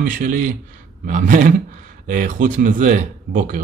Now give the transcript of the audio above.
משלי, מהמם. חוץ מזה, בוקר.